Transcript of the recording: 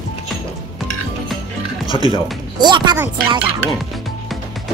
牡蠣じゃわ。いや、多分違うじゃろ。うん。